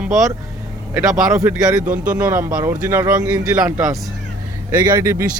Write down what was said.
নম্বর, এটা 12 ফিট গাড়ি, দন্তন্য number, original রং, engine untouch. এই গাড়িটি 20।